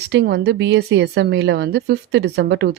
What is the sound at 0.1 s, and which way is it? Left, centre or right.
A woman's voice, right.